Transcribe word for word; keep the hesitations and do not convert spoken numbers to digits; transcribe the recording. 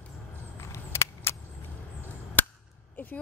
If you